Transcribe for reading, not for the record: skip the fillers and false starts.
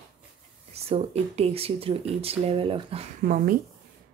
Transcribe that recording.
So it takes you through each level of the mummy.